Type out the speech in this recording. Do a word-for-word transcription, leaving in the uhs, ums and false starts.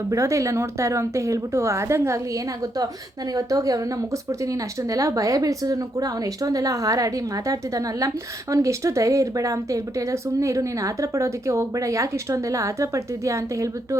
ಬಿಡೋದೇ ಇಲ್ಲ, ನೋಡ್ತಾ ಇರೋ ಅಂತ ಹೇಳ್ಬಿಟ್ಟು, ಆದಂಗಾಗಲಿ ಏನಾಗುತ್ತೋ, ನಾನು ಇವತ್ತು ಹೋಗಿ ಅವನನ್ನು ಮುಗಿಸ್ಬಿಡ್ತೀನಿ, ನೀನು ಅಷ್ಟೊಂದೆಲ್ಲ ಭಯ ಬೀಳ್ಸಿದ್ರು ಕೂಡ ಅವನು ಎಷ್ಟೊಂದೆಲ್ಲ ಹಾರಾಡಿ ಮಾತಾಡ್ತಿದ್ದಾನಲ್ಲ, ಅವ್ನಿಗೆ ಎಷ್ಟು ಧೈರ್ಯ ಇರಬೇಡ ಅಂತ ಹೇಳ್ಬಿಟ್ಟು ಹೇಳಿದಾಗ, ಸುಮ್ಮನೆ ಇರು, ನೀನು ಆತರ ಪಡೋದಕ್ಕೆ ಹೋಗಬೇಡ, ಯಾಕೆ ಇಷ್ಟೊಂದೆಲ್ಲ ಆತರ ಪಡ್ತಿದ್ಯಾ ಅಂತ ಹೇಳ್ಬಿಟ್ಟು.